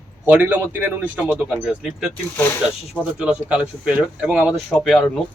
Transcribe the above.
Hoarding নম্বর 3-এর 19 নম্বর দোকান viewers, লিফটের 3 floor 4, শেষ মাথায় চলে আসে, কালেকশন পেয়ে যাবেন। এবং আমাদের শপে আরো নতুন।